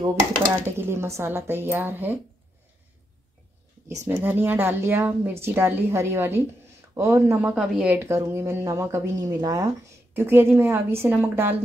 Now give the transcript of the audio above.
गोभी के पराठे के लिए मसाला तैयार है। इसमें धनिया डाल लिया, मिर्ची डाल ली हरी वाली, और नमक अभी ऐड करूँगी। मैंने नमक अभी नहीं मिलाया, क्योंकि यदि मैं अभी से नमक डाल